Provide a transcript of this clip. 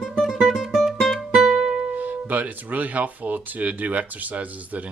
But it's really helpful to do exercises that